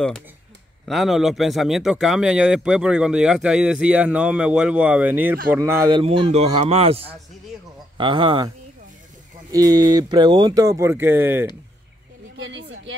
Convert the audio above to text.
Nano, los pensamientos cambian ya después, porque cuando llegaste ahí decías, no me vuelvo a venir por nada del mundo, jamás. Así dijo. Ajá. Y pregunto porque... Y que ni siquiera.